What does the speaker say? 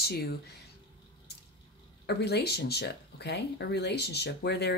To a relationship, okay? A relationship where there